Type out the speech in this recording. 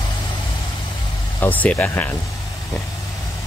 เอาเศษอาหาร